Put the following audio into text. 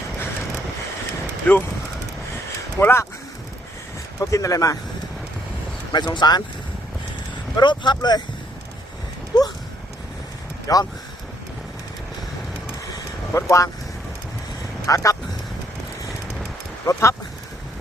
ดู หัวลาก เขากินอะไรมา ไม่สงสาร รถพับเลย ยอม รถกวาง ขากลับ รถพับ